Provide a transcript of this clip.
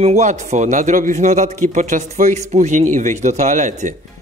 Łatwo, nadrobisz notatki podczas twoich spóźnień i wyjść do toalety.